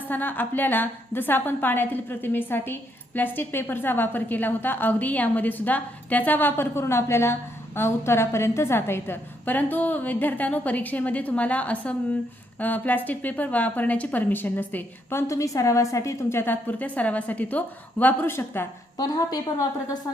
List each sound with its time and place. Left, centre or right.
0.1 s a woman's voice: left
15.3 s a woman's voice: left
16.4 s a woman's voice: left
18.9 s a woman's voice: left